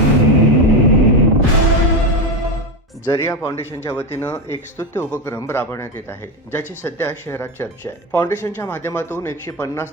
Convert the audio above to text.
जरिया फाउंडेशनच्या वतीनं एक स्तुत्य उपक्रम राबवण्यात येत आहे, ज्याची सध्या शहरात चर्चा आहे. फाउंडेशनच्या माध्यमातून 150.